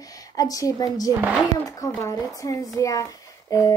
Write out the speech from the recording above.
A dzisiaj będzie wyjątkowa recenzja.